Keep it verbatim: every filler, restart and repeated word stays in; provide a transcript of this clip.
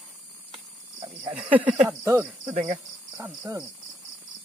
Kalihan. Santeng. Sedang ya? Santeng.